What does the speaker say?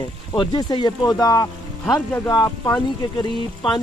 और जिससे ये पौधा हर जगह पानी के करीब पानी।